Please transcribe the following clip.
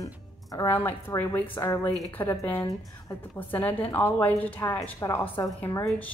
Around like 3 weeks early. It could have been like the placenta didn't all the way detach, but I also hemorrhaged.